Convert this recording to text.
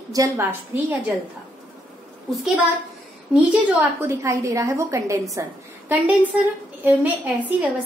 जल वाष्प थी या जल था। उसके बाद नीचे जो आपको दिखाई दे रहा है वो कंडेंसर। कंडेंसर में ऐसी व्यवस्था